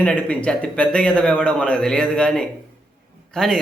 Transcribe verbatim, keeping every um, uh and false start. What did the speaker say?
నడిపించి అతి పెద్ద ఎదవ ఎవడో మనకు తెలియదు కానీ కానీ.